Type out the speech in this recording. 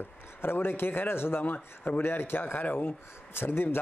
अरे बोले, "क्या खा रहा सुदामा?" अरे बोले, "यार क्या खा रहा हूँ, सर्दी में।